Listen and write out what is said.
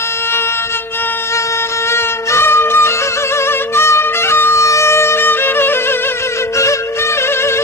(no speech)